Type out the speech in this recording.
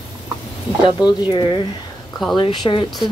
Doubled your collar shirts.